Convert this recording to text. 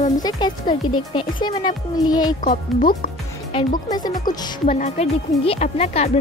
हम इसे टेस्ट करके देखते हैं। इसलिए मैंने अपने लिए एक book and book में से मैं कुछ बनाकर देखूंगी अपना कार्बन।